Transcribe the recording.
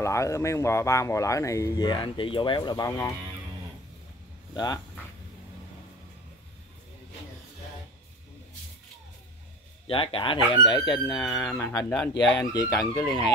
Lỡ mấy con bò, ba con bò lỡ này về anh chị vỗ béo là bao ngon. Đó. Giá cả thì em để trên màn hình đó anh chị ơi, anh chị cần cứ liên hệ.